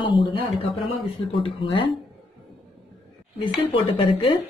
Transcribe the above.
மூடுங்க. அதுக்கப்புறமா விசில் போட்டுக்கோங்க. விசில் போட்ட பிறகு.